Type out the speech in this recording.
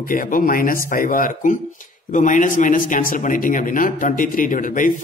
Okay, அப்போ -5 இருக்கும். இப்போ minus minus cancel பண்ணிட்டீங்க அப்படின்னா 23 divided by